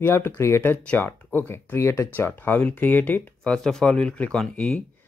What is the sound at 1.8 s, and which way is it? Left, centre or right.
Speech, left.